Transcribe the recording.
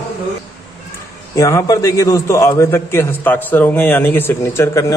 यहाँ पर देखिए दोस्तों, आवेदक के हस्ताक्षर होंगे, यानी कि सिग्नेचर करने।